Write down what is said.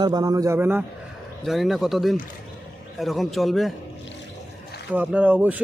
আর বানানো যাবে না, জানি না কতদিন এরকম চলবে। তো আপনারা অবশ্যই।